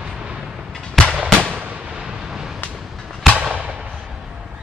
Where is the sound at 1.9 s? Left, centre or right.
Centre.